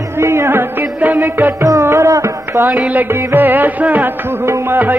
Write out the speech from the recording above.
سیاں گدم کٹورا، پانی لگی وے اساں کھوہ۔